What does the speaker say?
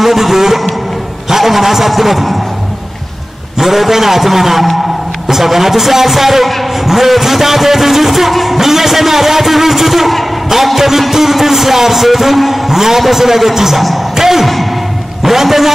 Didee haadha manaa isaatti himate. Yeroo kana haati manaa isa kanatu si aarsaare, mootii taateetu jirtu, biyya Samaariyaatu bulchitu, akkamittiin kun si aarseetu nyaata si lagachiisa? Ka'i wanta.